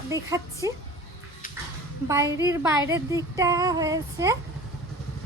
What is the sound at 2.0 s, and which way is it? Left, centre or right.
A child's voice, centre.